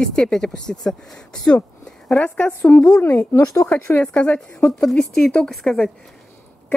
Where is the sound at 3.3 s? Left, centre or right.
Left.